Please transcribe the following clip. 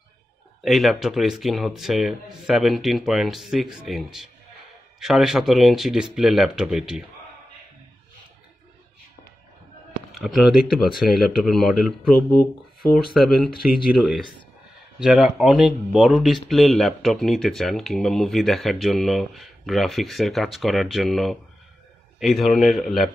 এই ল্যাপটপের স্ক্রিন হচ্ছে 17.6 inch, 17.5 inch display laptop এটি। আপনারা দেখতে পাচ্ছেন এই ল্যাপটপের মডেল ProBook 4730S। যারা অনেক বড় ডিসপ্লে ল্যাপটপ নিতে চান কিংবা মুভি দেখার জন্য, গ্রাফিক্সের কাজ করার জন্য এই ধরনের ল্যাপটপ।